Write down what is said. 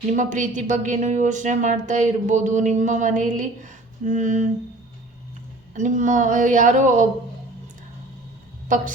ನಿಮ್ಮ ಪ್ರೀತಿ ಬಗ್ಗೆನೂ ಯೋಚನೆ ಮಾಡ್ತಾ ಇರ್ಬೋದು. ನಿಮ್ಮ ಮನೆಯಲ್ಲಿ ನಿಮ್ಮ ಯಾರೋ ಪಕ್ಷ.